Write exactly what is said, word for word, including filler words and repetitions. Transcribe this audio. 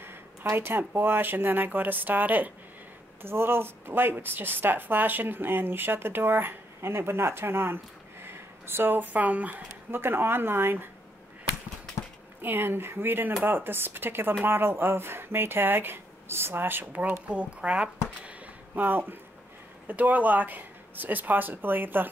High temp wash, and then I go to start it. The little light would just start flashing, and you shut the door, and it would not turn on. So from looking online and reading about this particular model of Maytag slash Whirlpool crap, well, the door lock is possibly the